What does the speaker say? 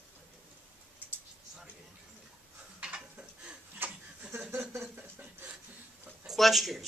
Questions?